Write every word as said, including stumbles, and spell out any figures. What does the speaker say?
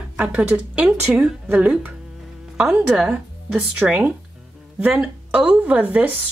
I put it into the loop, under the string, then over this.